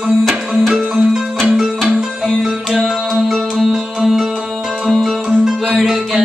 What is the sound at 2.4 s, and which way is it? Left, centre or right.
Music, centre.